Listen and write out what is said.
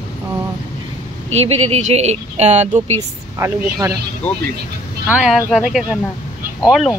और ये भी दे दीजिए एक दो पीस आलू बुखारा। 2 पीस? हाँ यार, ज़्यादा क्या करना, और लूँ?